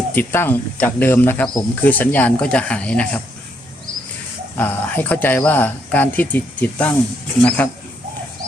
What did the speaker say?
ติดตั้งจากเดิมนะครับ ผมคือสัญญาณก็จะหายนะครับ ให้เข้าใจว่าการที่ติดตั้งนะครับ